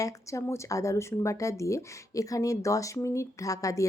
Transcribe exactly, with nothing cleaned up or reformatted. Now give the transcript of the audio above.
এক চামচ আদা রসুন বাটা দিয়ে এখানে দশ মিনিট ঢাকা দিয়ে।